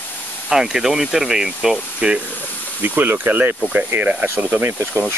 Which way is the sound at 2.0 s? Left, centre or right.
Right.